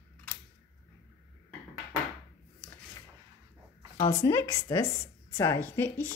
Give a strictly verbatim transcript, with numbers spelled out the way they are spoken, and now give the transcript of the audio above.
Als nächstes zeichne ich